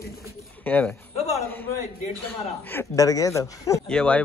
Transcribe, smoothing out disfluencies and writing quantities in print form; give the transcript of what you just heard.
डर गए तो। ये भाई।